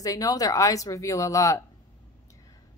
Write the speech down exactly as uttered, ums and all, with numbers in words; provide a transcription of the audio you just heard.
They know their eyes reveal a lot.